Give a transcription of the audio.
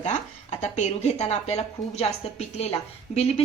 बघा, आता पेरू घेताना आपल्याला खूप जास्त पिकलेला.